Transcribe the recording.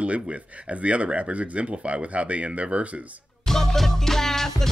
Live with, as the other rappers exemplify with how they end their verses.